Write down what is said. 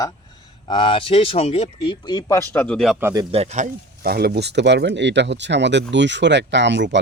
সেই সঙ্গে এই পাশটা যদি আপনাদের দেখাই তাহলে বুঝতে পারবেন, এইটা হচ্ছে আমাদের 200-র একটা আম্রপালি।